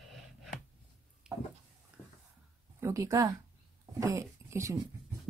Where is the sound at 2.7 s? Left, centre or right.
Centre.